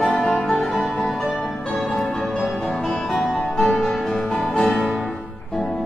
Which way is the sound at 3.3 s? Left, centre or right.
Centre.